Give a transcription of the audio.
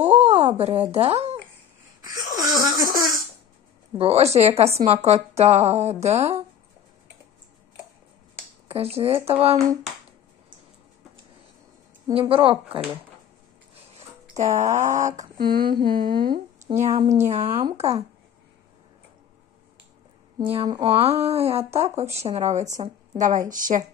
Добре, да? Боже, яка смакота, да? Кажи, это вам не брокколи. Так, угу. Ням-нямка. Ням. Ой, а так вообще нравится. Давай, ще.